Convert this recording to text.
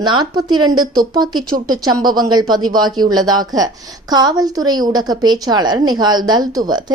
42 துப்பாக்கிச் சூட்டுச் சம்பவங்கள் பதிவாகியுள்ளதாக காவல்துறை ஊடக பேச்சாளர் நிஹால் தல்துவ.